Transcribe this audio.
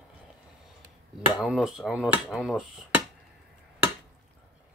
Vámonos, vámonos, vámonos.